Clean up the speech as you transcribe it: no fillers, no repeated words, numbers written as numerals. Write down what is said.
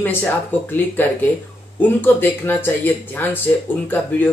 में से आपको क्लिक करके उनको देखना चाहिए ध्यान से, उनका वीडियो।